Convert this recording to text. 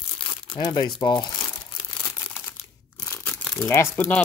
And baseball. Last but not